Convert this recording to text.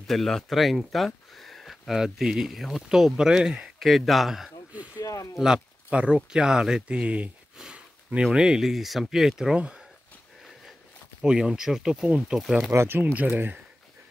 Del 30 di ottobre, che da la parrocchiale di Neoneli di San Pietro, poi a un certo punto per raggiungere